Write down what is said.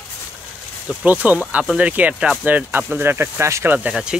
তো প্রথম আপনাদেরকে আপনাদের একটা ক্রাশ কালার দেখাচ্ছি।